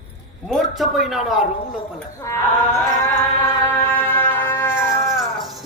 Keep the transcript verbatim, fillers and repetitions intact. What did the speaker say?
మూర్ఛపోయినాడు ఆ రూమ్ లోపల.